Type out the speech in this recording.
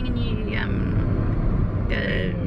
And you